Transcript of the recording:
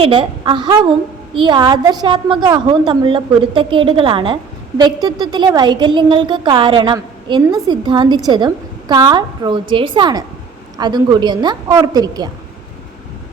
പിന്നീട് അഹവും ഈ ആദർശാത്മക അഹവും തമ്മിലുള്ള പൊരുത്തക്കേടുകളാണ് വ്യക്തിത്വത്തിലെ വൈകല്യങ്ങൾക്ക് കാരണം എന്ന് സിദ്ധാന്തിച്ചതും കാൾ റോജേഴ്സ് ആണ്. അതും കൂടി ഒന്ന് ഓർത്തിരിക്കുക.